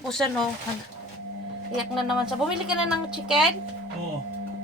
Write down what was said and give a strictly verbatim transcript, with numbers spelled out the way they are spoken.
Tapos ano, iyak na naman siya. Bumili ka na ng chicken? Oo.